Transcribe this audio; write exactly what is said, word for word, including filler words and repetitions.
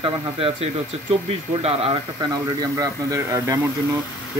আমার হাতে আছে, এটা হচ্ছে চব্বিশ ভোল্ট। আর আরেকটা ফ্যান অলরেডি আমরা আপনাদের ডেমোর জন্য।